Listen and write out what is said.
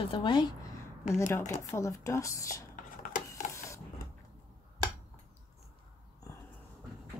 Of the way, then they don't get full of dust.